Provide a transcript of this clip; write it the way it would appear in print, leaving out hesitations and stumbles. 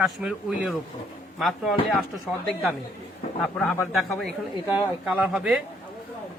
কাশ্মীর উইলের উপর, মাত্র অনলি 800, অর্ধেক দামে। তারপরে আবার দেখাবো এখানে, এটা কালার হবে।